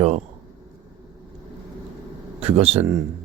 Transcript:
그것은.